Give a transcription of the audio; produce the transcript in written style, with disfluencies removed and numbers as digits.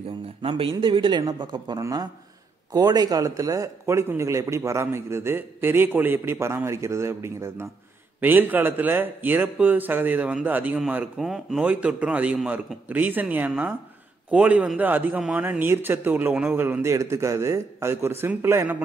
நம்ம இந்த வீடியோவில் என்ன பார்க்க போகிறோம்னா, கோடை காலத்தில் கோழி குஞ்சுகளை எப்படி பராமரிக்கிறது, பெரிய கோழி எப்படி பராமரிக்கிறது அப்படிங்கிறது தான். வெயில் காலத்தில் இறப்பு சதவீதம் வந்து அதிகமாக இருக்கும், நோய் தொற்றும் அதிகமாக இருக்கும். ரீசன் ஏன்னா கோழி வந்து அதிகமான நீர்ச்சத்து உள்ள உணவுகள் வந்து எடுத்துக்காது. அதுக்கு ஒரு சிம்பிளாக என்ன